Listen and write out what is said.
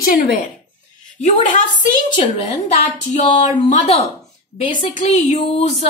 Kitchenware. You would have seen, children, that your mother basically use